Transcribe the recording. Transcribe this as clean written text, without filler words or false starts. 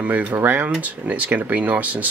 Move around and it's going to be nice and